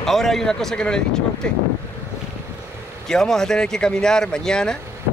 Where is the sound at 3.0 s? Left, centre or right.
Centre.